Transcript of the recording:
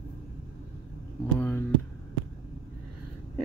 One.